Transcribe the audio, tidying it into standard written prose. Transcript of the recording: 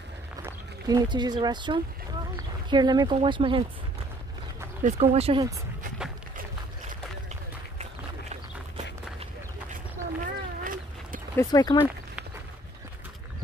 Do you need to use the restroom? Here, let me go wash my hands. Let's go wash your hands. Mama. This way, come on.